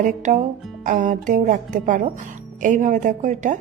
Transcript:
আরেকটাও তেও রাখতে পারো। এইভাবে দেখো এটা।